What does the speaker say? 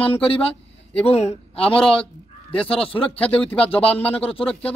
କରିବା ଏବଂ ଆମର ଦେଶର ସୁରକ୍ଷା ଦେଉଥିବା ଯବାନମାନଙ୍କର ସୁରକ୍ଷା।